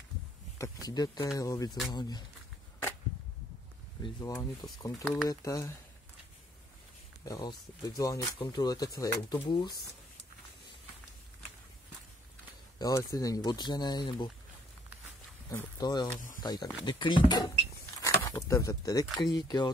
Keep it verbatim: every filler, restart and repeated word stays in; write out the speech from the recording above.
Tak přijdete, jo, vizuálně. Vizuálně to zkontrolujete. Jo, vizuálně zkontrolujete celý autobus. Jo, jestli není odřený, nebo, nebo to, jo, tady tak deklík. Otevřete deklík, jo.